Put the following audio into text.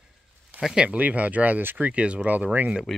I can't believe how dry this creek is with all the rain that we've